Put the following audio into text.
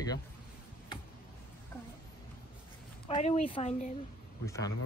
You go. Got it. Where do we find him? We found him.